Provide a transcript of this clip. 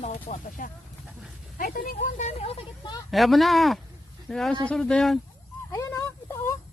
Makukuha pa siya. Ay, ito na yung oh, ang dami. Oh, sa gitna. Kaya mo na. Kaya susunod na yan. Ayun oh, ito oh.